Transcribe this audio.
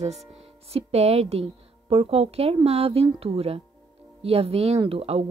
Se perdem por qualquer má aventura, e havendo